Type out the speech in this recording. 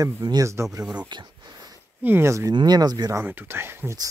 Jest dobrym rokiem. I nie nazbieramy tutaj nic.